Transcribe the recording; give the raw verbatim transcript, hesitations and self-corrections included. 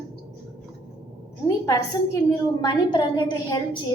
మీ పర్సన్కి మీరు మనీ పరంగా అయితే హెల్ప్.